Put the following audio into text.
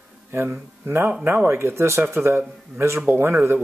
And now I get this after that miserable winter that